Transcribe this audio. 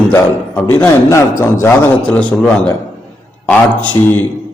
இருந்தால் அப்படின்னா என்ன அர்த்தம்? ஜாதகத்தில் சொல்லுவாங்க, ஆட்சி,